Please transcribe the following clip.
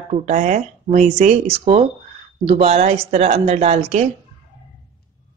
टूटा है वहीं से इसको दोबारा इस तरह अंदर डाल के।